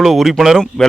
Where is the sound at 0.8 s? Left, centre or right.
Left.